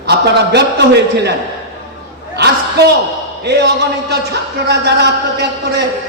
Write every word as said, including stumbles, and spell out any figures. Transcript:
আপনারা ব্যর্থ হয়েছিলেন। আজকেও এই অগণিত ছাত্ররা যারা আত্মত্যাগ করে।